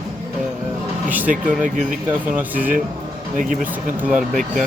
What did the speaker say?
İş sektörüne girdikten sonra sizi ne gibi sıkıntılar bekler?